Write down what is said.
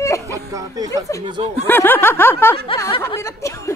Khat Gangte, khat Mizo.